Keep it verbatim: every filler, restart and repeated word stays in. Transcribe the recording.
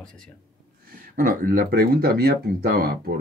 Negociación. Bueno, la pregunta mía apuntaba por